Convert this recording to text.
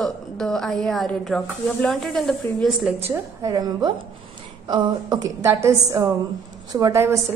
The IARA drug. We have learned it in the previous lecture, I remember. Okay, that is so what I was telling.